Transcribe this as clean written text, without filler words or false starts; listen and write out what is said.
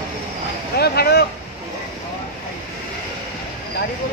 Faruk.